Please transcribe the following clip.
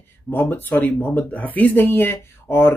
मोहम्मद हफीज़ नहीं है और।